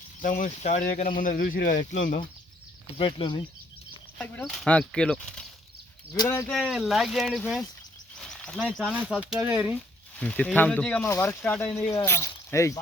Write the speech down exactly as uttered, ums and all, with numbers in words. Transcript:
ఇంతకుముందు స్టార్ట్ చేయకన్నా ముందు చూసిరు కదా ఎట్లుందో, ఇప్పుడు ఎట్లుంది. हा, केलो. వీడియోని అయితే లైక్ చేయండి ఫ్రెండ్స్, అట్లనే ఛానల్ సబ్స్క్రైబ్ చేయరు. ते थांब तू. ఇక మా వర్క్ స్టార్ట్ అయింది ఇక. ఏయ్.